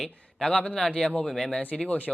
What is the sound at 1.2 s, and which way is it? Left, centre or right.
Speech, centre.